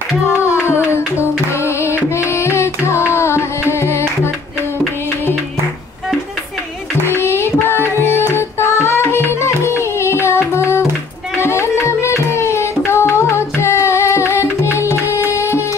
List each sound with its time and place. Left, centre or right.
0.3 s music: centre
0.8 s music: left
7.1 s child singing: left
7.6 s music: left